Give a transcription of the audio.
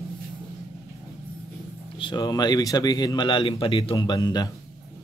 So, ibig sabihin malalim pa ditong banda.